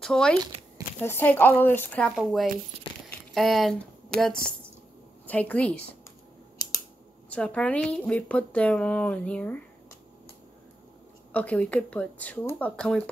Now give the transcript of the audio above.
Toy. Let's take all of this crap away and let's take these. So apparently we put them all in here. Okay, we could put two, but can we